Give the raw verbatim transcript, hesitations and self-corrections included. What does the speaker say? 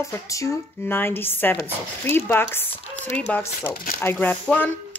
For two ninety-seven, so three bucks, three bucks. So I grabbed one.